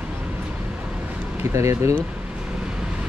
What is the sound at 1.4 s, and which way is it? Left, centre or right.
Speech, right.